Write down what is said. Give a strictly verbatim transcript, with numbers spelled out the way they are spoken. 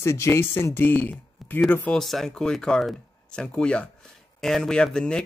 To Jason D. Beautiful Sankuya card. Sankuya. And we have the Knicks.